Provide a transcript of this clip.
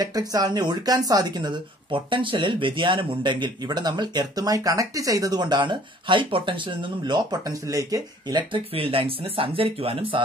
Electric ചാർജിനെ ഒഴുക്കാൻ സാധിക്കുന്നത്? പൊട്ടൻഷ്യലിൽ വ്യതിയാനമുണ്ടെങ്കിൽ. ഇവിടെ നമ്മൾ എർത്തുമായി കണക്ട് ചെയ്തതുകൊണ്ടാണ് ഹൈ പൊട്ടൻഷ്യലിൽ നിന്നും ലോ പൊട്ടൻഷ്യലിലേക്ക് ഇലക്ട്രിക് ഫീൽഡ് ലൈൻസിന് സഞ്ചരിക്കുവാനും.